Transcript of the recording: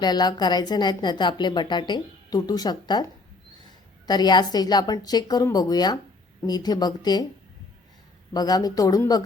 आपल्याला करायचे नाहीत ना, तर आपले बटाटे तुटू शकतात. तर या स्टेजला आपण चेक करून बघूया. मी इथे बघते, बघा, मी तोडून बघ.